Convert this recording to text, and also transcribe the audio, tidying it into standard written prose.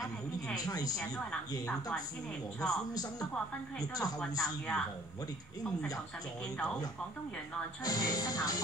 好呢件差事，贏得父王嘅歡心呢？欲知後事如何，我哋聽日再講啦。廣東沿岸吹住西南風。